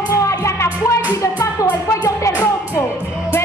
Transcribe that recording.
Como Arianna Puello y de paso el cuello te rompo.